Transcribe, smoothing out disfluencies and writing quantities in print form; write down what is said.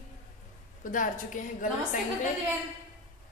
पधार चुके हैं गलत टाइम पे।